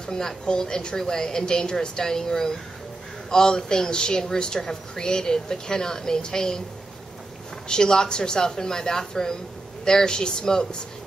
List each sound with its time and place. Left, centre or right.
0.0 s a woman's voice: left
7.6 s a woman's voice: left